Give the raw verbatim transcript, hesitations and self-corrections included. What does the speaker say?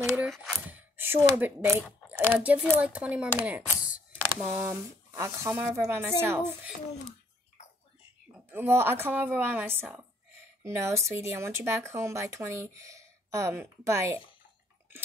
Later? Sure, but make I'll give you like twenty more minutes. Mom, I'll come over by myself. Well, I'll come over by myself. No, sweetie, I want you back home by twenty, um, by